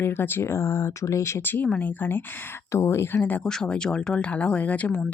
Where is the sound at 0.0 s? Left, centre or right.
Left.